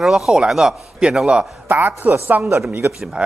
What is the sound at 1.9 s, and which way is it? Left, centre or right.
Speech, right.